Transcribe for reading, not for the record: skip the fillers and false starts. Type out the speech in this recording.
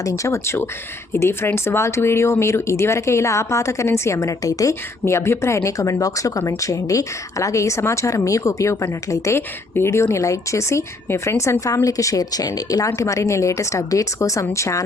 సాధించవచ్చు. ఇది ఫ్రెండ్స్ ఇవాల్టి వీడియో. మీరు ఇదివరకే ఇలా పాత కరెన్సీ అమ్మినట్టయితే మీ అభిప్రాయాన్ని కమెంట్ బాక్స్లో కమెంట్ చేయండి. అలాగే ఈ సమాచారం మీకు ఉపయోగపడినట్లయితే వీడియోని లైక్ చేసి మీ ఫ్రెండ్స్ అండ్ ఫ్యామిలీకి షేర్ చేయండి. ఇలాంటి మరిన్ని లేటెస్ట్ అప్డేట్స్ కోసం ఛానల్.